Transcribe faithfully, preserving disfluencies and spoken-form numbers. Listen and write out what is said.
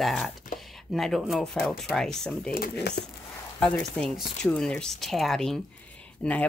That. And I don't know if I'll try someday. There's other things too, and there's tatting. And I have